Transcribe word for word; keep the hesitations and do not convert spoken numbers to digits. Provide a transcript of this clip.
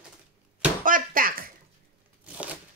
Вот так.